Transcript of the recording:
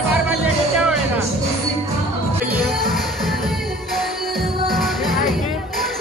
बार बार लेके क्या होएगा? ये आइसक्रीम।